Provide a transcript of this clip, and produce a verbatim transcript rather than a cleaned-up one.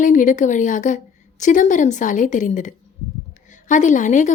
இடுக்கு வழியாக சிதம்பரம் சாலை தெரிந்தது. அதில் அநேக.